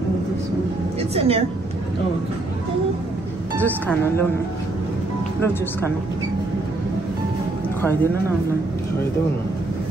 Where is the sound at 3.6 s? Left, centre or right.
Centre.